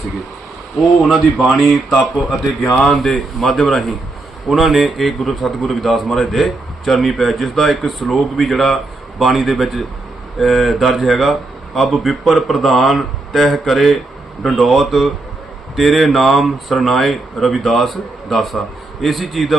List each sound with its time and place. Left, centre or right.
1.0 s a man's voice: centre